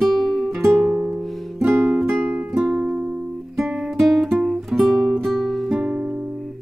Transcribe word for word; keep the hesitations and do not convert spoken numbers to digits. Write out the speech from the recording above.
(no speech)